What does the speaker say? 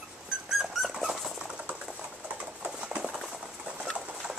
(no speech)